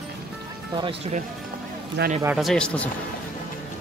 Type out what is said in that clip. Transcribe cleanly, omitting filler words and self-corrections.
तर स्टुडियो जाने बाटो चाहिँ यस्तो छ।